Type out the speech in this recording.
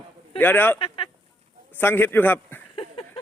เดี๋ยวเดี๋ยว สั่งเฮ็ดอยู่ครับ